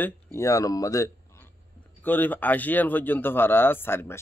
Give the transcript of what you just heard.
Yíanor mazé korib 80 yán foijjonto fara 4 mac.